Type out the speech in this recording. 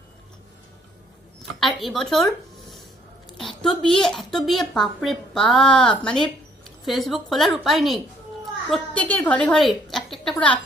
আর এবছর এত বিয়ে, এত বিয়ে, বাপরে বাপ, মানে ফেসবুক খোলার উপায় নেই। প্রত্যেকের ঘরে ঘরে একটা একটা করে।